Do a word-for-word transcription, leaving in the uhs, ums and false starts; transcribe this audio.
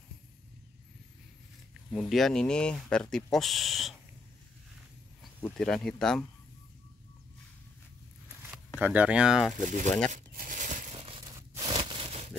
Kemudian ini Fertiphos butiran hitam, kadarnya lebih banyak.